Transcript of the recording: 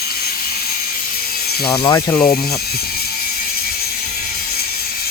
หล่อน้อยชโลมครับ